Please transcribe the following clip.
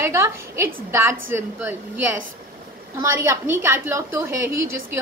It's that simple. Yes, हमारी अपनी catalogue तो है ही, जिसकी।